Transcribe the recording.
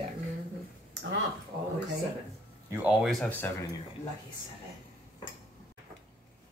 Deck. Ah, okay. Always seven. You always have 7 in your hand. Lucky seven.